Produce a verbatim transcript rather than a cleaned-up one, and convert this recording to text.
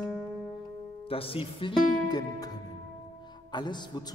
Dass sie fliegen können. Alles, wozu